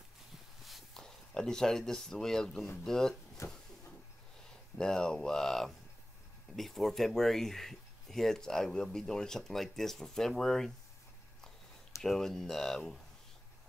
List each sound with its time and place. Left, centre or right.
0.7 s walk: centre
1.0 s speech: centre
3.4 s a sound: left
4.7 s speech: centre
12.0 s speech: centre